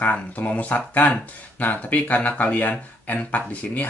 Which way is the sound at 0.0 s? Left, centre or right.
Left.